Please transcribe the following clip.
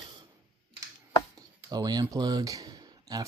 OEM plug.